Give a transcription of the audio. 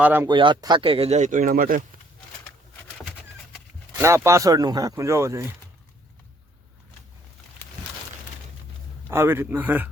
આરામ, કોઈ હાથ થાકે કે જાય તો એના માટે. ના, પાછળનું આખું જોવો જોઈએ આવી રીતના હે.